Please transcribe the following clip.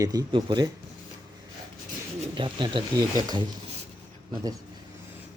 দিই উপরে, ঢাকনাটা দিয়ে দেখাই আপনাদের।